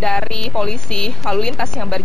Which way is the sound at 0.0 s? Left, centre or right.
Left.